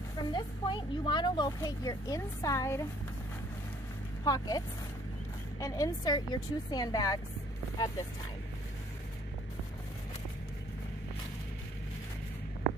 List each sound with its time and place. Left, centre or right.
0.3 s speech: centre
4.2 s speech: centre